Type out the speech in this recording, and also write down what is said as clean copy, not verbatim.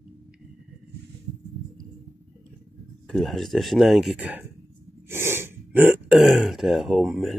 Kyllähän sitä näinkin käy. Tää hommeli.